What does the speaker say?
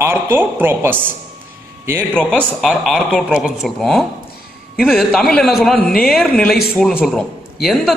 ஆர்த்தோட்ரோபஸ், ஏட்ரோபஸ் R ஆர்த்தோட்ரோபஸ் சொல்றோம். இது தமிழ்ல என்ன சொல்றோம்? நேர்நிலை சூழ்னு சொல்றோம். எந்த